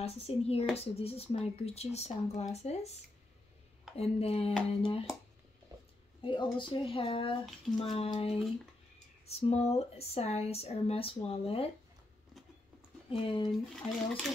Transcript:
In here. So this is my Gucci sunglasses, and then I also have my small size Hermes wallet, and I also